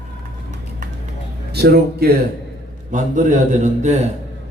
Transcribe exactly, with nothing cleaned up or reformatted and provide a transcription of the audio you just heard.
새롭게 만들어야 되는데.